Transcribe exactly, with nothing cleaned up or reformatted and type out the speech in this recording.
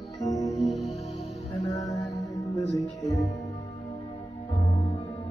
Did when I was a kid.